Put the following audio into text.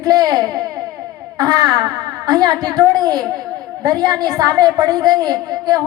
એટલે હા, અહીંયા ટીટોડી દરિયાની સામે પડી ગઈ કે.